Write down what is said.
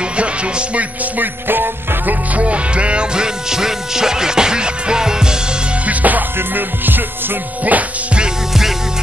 Catch a sleep, sleep bum. He'll draw down, then check his beat bum. He's clocking them shits and bucks, getting.